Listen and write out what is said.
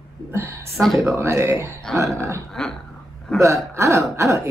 Some people, maybe. I don't know. But I don't.